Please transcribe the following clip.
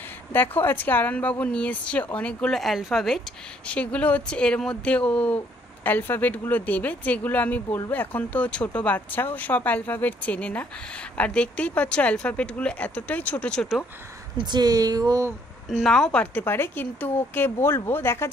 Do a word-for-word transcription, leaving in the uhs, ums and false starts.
দেখো আজকে আরানবাবু নিয়ে এসছে অনেকগুলো অ্যালফাবেট, সেগুলো হচ্ছে এর মধ্যে ও অ্যালফাবেটগুলো দেবে, যেগুলো আমি বলবো। এখন তো ছোট বাচ্চা, ও সব অ্যালফাবেট চেনে না। আর দেখতেই পাচ্ছ অ্যালফাবেটগুলো এতটাই ছোট ছোট যে ও নাও পারতে পারে, কিন্তু ওকে বলবো, দেখা।